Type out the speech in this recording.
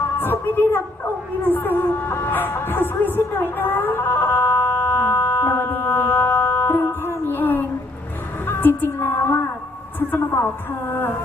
ฉันไม่ได้รับพระองค์วีรเสนเธอช่วยฉันหน่อยนะ ลาวดี เรื่องแค่นี้เอง จริงๆแล้วอ่ะฉันจะมาบอกเธอ